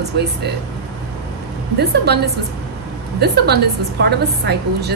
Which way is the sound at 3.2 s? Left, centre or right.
Right.